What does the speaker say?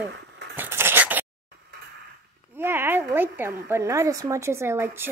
Yeah, I like them, but not as much as I like